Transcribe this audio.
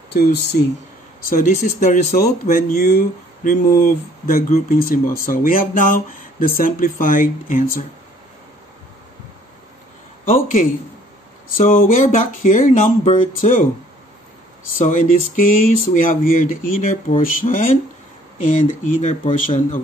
2c. So this is the result when you remove the grouping symbol. So we have now the simplified answer. Okay, so we're back here, number 2. So in this case, we have here the inner portion and the inner portion of